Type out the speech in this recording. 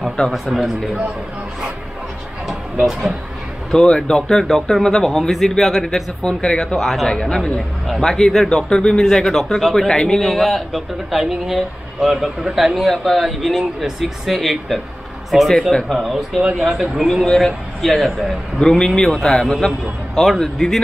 Out of Assam में मिलेगा। Dog का। तो डॉक्टर मतलब होम विजिट भी अगर इधर से फोन करेगा तो आ जाएगा ना मिलने। बाकी इधर डॉक्टर भी मिल जाएगा। डॉक्टर का कोई टाइमिंग होगा? डॉक्टर का टाइमिंग है, और डॉक्टर का टाइमिंग है आपका इवनिंग 6 से 8 तक। 6 से 8 तक। हाँ, और उसके बाद यहाँ पे ग्रूमिंग वगैरह किया जाता है। ग्रूमिंग भी होता है मतलब। और दीदी।